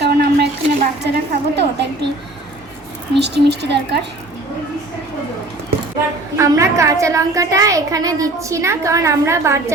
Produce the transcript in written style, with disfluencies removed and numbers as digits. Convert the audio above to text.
কারণ আমরা এখানে বাচ্চারা খাবো তো, তাই একটু মিষ্টি মিষ্টি দরকার। আমরা কাঁচা লঙ্কাটা এখানে দিচ্ছি না, কারণ আমরা বাচ্চা।